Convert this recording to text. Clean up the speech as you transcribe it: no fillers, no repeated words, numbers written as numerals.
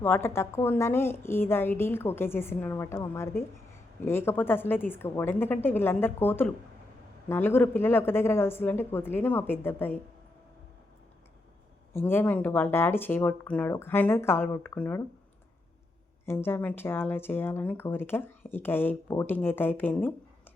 Water తక్కువ ఉందనే ఈ డీల్కి ఓకే చేసిండు అనమాట మా మరిది. లేకపోతే అసలే తీసుకుపోడు. ఎందుకంటే వీళ్ళందరు కోతులు, నలుగురు పిల్లలు ఒక దగ్గర కలిసిలంటే కోతులేనే. మా పెద్ద అబ్బాయి ఎంజాయ్మెంట్, వాళ్ళ డాడీ చేయి పట్టుకున్నాడు, ఒక ఆయన కాలు పట్టుకున్నాడు. ఎంజాయ్మెంట్ చేయాలని కోరిక. ఇక బోటింగ్ అయితే అయిపోయింది.